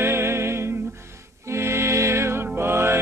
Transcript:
Healed by